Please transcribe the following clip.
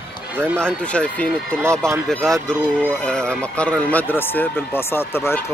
زي ما أنتم شايفين الطلاب عم بغادروا مقر المدرسة بالباصات تبعتهم.